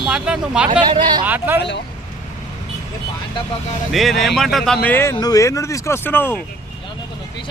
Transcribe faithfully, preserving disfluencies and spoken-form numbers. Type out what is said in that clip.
మాట్లాడు, నువ్వు మాట్లాడు, మాట్లాడు. నేనేమంటా తమ్మి, నువ్వు ఏ నుండి తీసుకొస్తున్నావు?